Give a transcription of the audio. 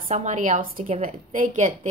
Somebody else to give it. They get